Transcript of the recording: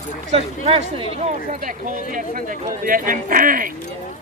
So I was procrastinating. Oh, it's not that cold yet, it's not that cold yet. And then bang!